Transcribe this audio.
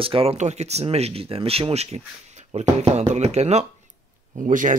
40 tours كيتسمى جديدة، ماشي مشكل. ولكن اللي كنهضر لك أنا هو شي حاجة.